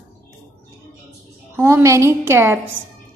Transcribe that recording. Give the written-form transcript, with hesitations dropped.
How many caps?